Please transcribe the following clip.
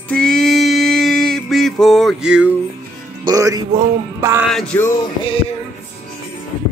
Tea before you, but he won't bind your hands.